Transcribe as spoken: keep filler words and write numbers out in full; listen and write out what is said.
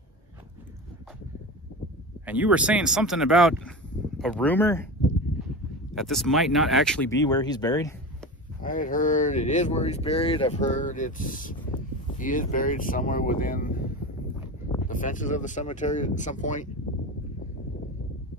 And you were saying something about a rumor that this might not actually be where he's buried? I had heard it is where he's buried. I've heard it's he is buried somewhere within the fences of the cemetery at some point.